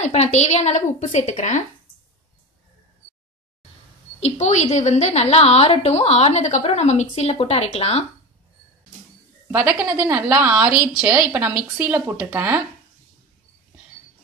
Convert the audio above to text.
இப்போ நான் தேவையான அளவு உப்பு சேர்த்துக்கிறேன். இப்போ இது வந்து நல்லா ஆறட்டும். ஆறுனதுக்கப்புறம் நம்ம மிக்சியில் போட்டு அரைக்கலாம். வதக்கினது நல்லா ஆறிடுச்சு. இப்போ நான் மிக்சியில் போட்டிருக்கேன்.